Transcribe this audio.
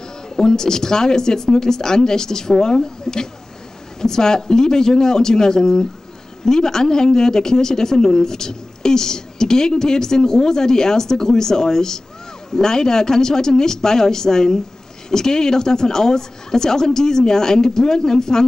Und ich trage es jetzt möglichst andächtig vor. Und zwar, liebe Jünger und Jüngerinnen, liebe Anhängende der Kirche der Vernunft, ich, die Gegenpäpstin Rosa die Erste, grüße euch. Leider kann ich heute nicht bei euch sein. Ich gehe jedoch davon aus, dass ihr auch in diesem Jahr einen gebührenden Empfang